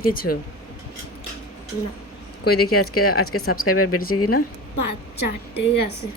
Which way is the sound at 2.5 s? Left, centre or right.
Left.